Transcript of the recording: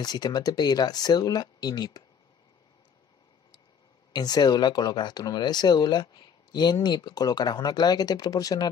El sistema te pedirá cédula y NIP. En cédula colocarás tu número de cédula y en NIP colocarás una clave que te proporcionará.